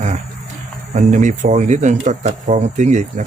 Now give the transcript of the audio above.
มันยังมีฟองอีกนิดนึงก็ตัดฟองทิ้งอีกนะ